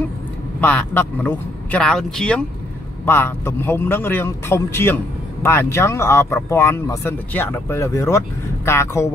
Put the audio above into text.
បាទដឹកមនុស្សច្រើនជាង បាទទំហំនឹងរាងធំជាង។ បាទអញ្ចឹងប្រព័ន្ធម៉ាស៊ីនត្រជាក់នៅពេលដែលវារត់ការខូ